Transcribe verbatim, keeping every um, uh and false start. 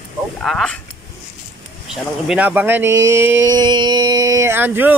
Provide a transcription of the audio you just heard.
Ah! Siya nang binabangay ni Andrew.